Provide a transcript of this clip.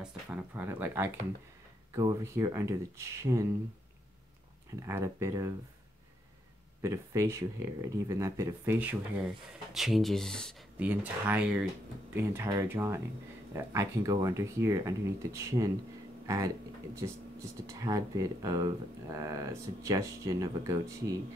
That's the final product. Like, I can go over here under the chin and add a bit of facial hair, and even that bit of facial hair changes the entire drawing. I can go under here, underneath the chin, add just a tad bit of suggestion of a goatee.